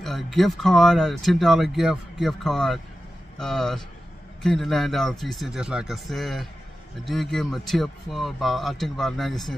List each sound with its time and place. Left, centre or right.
0.0 s speech: centre